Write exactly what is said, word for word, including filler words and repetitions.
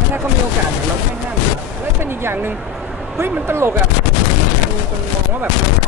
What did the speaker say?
ถ้าเขามีโอกาสเนี่ยเราก็ไม่ห้ามอยู่แล้วและเป็นอีกอย่างหนึ่งเฮ้ยมันตลกอ่ะ มีคนมองว่าแบบ